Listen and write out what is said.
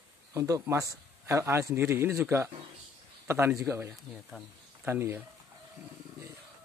Untuk Mas LA sendiri ini juga petani juga, Pak ya? Iya, tani. Tani ya.